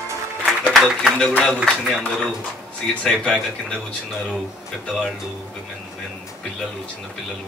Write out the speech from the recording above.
థియేటర్లో కింద కూడా కూర్చుని అందరూ సీట్స్ అయిపోయాక కింద కూర్చున్నారు. పెద్దవాళ్ళు, విమెన్, మెన్, పిల్లలు, చిన్న పిల్లలు.